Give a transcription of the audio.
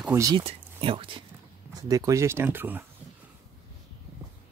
Cojit, ia uite, se decojește într-una.